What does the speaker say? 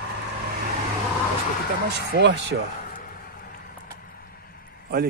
Acho que aqui tá mais forte, ó. Olha.